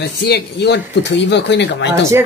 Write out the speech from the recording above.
ꯆꯦꯛ ꯌꯣꯠ ꯄꯨꯊꯣꯛꯏꯕ ꯑꯩꯈꯣꯏꯅ ꯀꯃꯥꯏꯅ ꯇꯧꯕ?